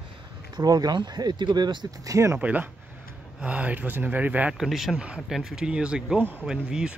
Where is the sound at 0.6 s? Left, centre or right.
Right.